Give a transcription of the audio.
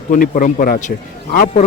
મહત્વની પરંપરા છે. આ.